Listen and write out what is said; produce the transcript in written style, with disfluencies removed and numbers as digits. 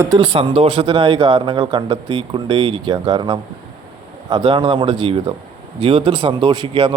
ജീവിതത്തിൽ സന്തോഷത്തിനായി കാരണങ്ങൾ കണ്ടെത്തിക്കൊണ്ടേയിരിക്കാം. കാരണം അതാണ് നമ്മുടെ ജീവിതം. ജീവിതത്തിൽ സന്തോഷിക്കുക.